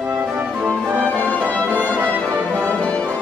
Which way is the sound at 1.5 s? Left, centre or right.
Centre.